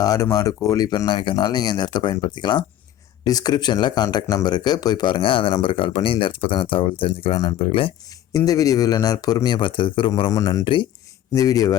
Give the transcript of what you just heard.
ஆடு மாடு கோழி பண்ண வைக்கிறனால நீங்கள் இந்த இடத்த பயன்படுத்திக்கலாம். டிஸ்கிரிப்ஷனில் கான்டாக்ட் நம்பருக்கு போய் பாருங்கள். அந்த நம்பருக்கு கால் பண்ணி இந்த இடத்த பற்றின தகவல் தெரிஞ்சுக்கலாம் நண்பர்களே. இந்த வீடியோ இவ்வளோ நேரம் பொறுமையாக பார்த்ததுக்கு ரொம்ப ரொம்ப நன்றி. இந்த வீடியோவை.